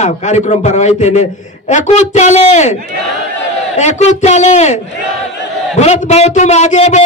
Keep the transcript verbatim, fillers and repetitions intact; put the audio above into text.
कार्यक्रम परवाई तेने एकूच चाले एकूच चाले। भरत भाऊ तुम आगे।